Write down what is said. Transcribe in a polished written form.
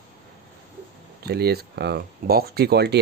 चलिए, हाँ, बॉक्स की क्वालिटी।